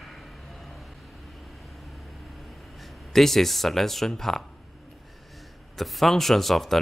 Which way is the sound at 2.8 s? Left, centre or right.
Centre.